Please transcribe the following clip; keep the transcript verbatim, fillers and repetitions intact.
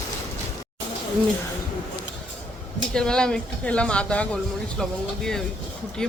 বিকেলবেলা আমি একটু খেলাম আদা, গোলমরিচ, লবঙ্গ দিয়ে ওই ফুটিয়ে।